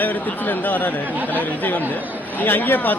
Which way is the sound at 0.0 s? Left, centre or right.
Left.